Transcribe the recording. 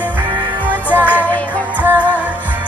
หัวใจของเธอ